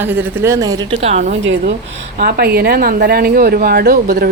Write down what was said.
സാഹചര്യത്തിൽ നേരിട്ട് കാണുകയും ചെയ്തു. ആ പയ്യനെ നന്ദനാണെങ്കിൽ ഒരുപാട്.